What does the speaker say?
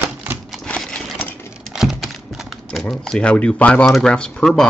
Well, see how we do 5 autographs per box.